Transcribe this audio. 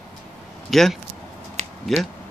Gel. Gel.